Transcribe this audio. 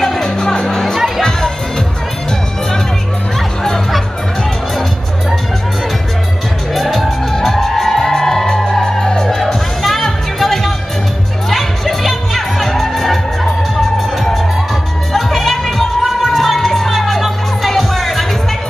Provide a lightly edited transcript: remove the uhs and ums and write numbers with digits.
And now you're going on. Jen should be on the outside. Okay, everyone, one more time. This time I'm not going to say a word. I'm expecting.